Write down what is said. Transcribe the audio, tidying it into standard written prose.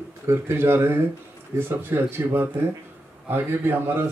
करते जा रहे हैं, ये सबसे अच्छी बात है। आगे भी हमारा।